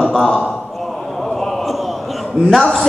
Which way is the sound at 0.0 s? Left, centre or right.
Centre.